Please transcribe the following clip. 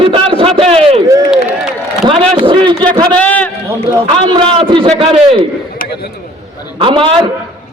তার সাথে। ধানের শীষ যেখানে, আমরা আছি সেখানে। আমার।